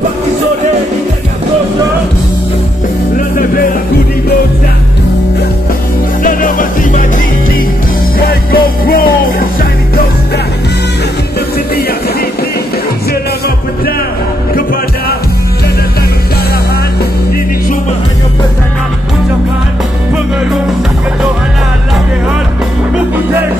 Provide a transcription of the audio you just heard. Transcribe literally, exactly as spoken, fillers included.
Pagi sore di tengah kosong, rantai aku di bocah. Dan masih mati. White go chrome, shiny toaster. Tetap setiap city. Selamat petang kepada dan datang kesalahan. Ini cuma hanya pesanan ucapan pengerusak kejohanan latihan. Buku.